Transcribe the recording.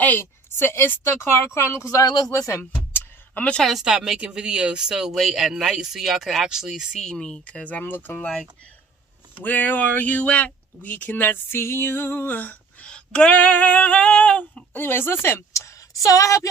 Hey, so it's the Car Chronicles. All right, look, listen. I'm gonna try to stop making videos so late at night so y'all can actually see me. Because I'm looking like, where are you at? We cannot see you, girl. Anyways, listen. So I hope